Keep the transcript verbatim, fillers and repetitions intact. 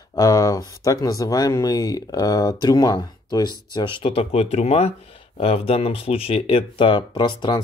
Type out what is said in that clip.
В так называемый трюма. То есть, что такое трюма? В данном случае это пространство.